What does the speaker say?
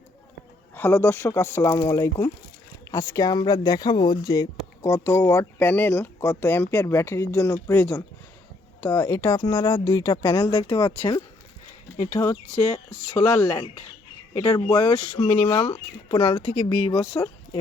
Hello দর্শক, আসসালামু আলাইকুম। আজকে আমরা দেখাবো যে কত ওয়াট প্যানেল কত অ্যাম্পিয়ার ব্যাটারির জন্য প্রয়োজন। তা এটা আপনারা দুইটা প্যানেল দেখতে পাচ্ছেন। এটা হচ্ছে সোলার ল্যান্ড, এটার বয়স মিনিমাম 15 থেকে 20 বছর।